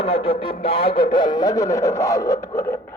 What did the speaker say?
যদি না ঘটে, আল্লাহ যেন হেফাজত করে।